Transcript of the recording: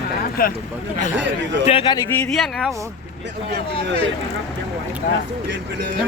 เจอกันอีกทีเที่ยงนะครับผม ไม่เอาเย็นไปเลย เย็นไปเลย